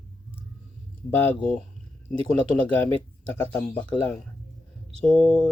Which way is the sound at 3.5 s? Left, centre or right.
Centre.